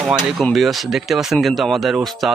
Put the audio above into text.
আলাইকুম ভিউয়ার্স, দেখতে পাচ্ছেন কিন্তু আমাদের উস্তাদ।